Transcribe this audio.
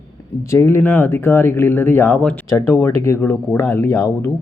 ಜೈಲಿನ ಅಧಿಕಾರಿಗಳಿಲ್ಲದೆ ಯಾವ ಚಟುವಟಿಕೆಗಳು ಕೂಡ ಅಲ್ಲಿ ಯಾವುದು.